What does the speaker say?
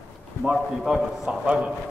ꓟꓽ ꓔꓲ ꓔ ꓫꓵꓽ ꓢ ꓔ ꓫꓵꓽ